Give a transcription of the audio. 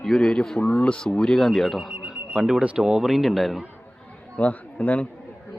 ഈ ഒരു area full സൂര്യകാന്തി കേട്ടോ. പണ്ട് ഇവിടെ സ്ട്രോബെറീന്റെ ഉണ്ടായിരുന്നു. വാ, എന്താണ്?